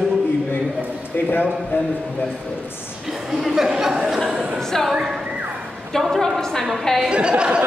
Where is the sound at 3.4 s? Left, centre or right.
Centre.